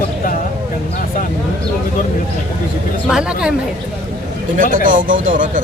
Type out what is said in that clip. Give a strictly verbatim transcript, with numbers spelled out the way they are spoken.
बघता त्यांना असा अनुभवी उमेदवार मिळत नाही का बीजेपीला? मला काय माहीत. तुम्ही आता गावगाव दौरा.